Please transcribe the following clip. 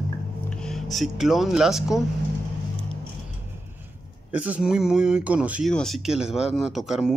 Ciclón Lasco. Esto es muy, muy, muy conocido, así que les van a tocar